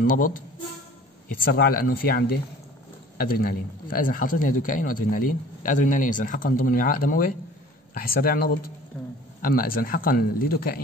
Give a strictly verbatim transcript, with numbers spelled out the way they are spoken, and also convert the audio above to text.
النبض يتسرع لأنه في عندي ادرينالين. فإذا حطيت ليدوكاين وادرينالين، الادرينالين إذا انحقن ضمن وعاء دموي رح يسرع النبض. اما إذا انحقن ليدوكاين.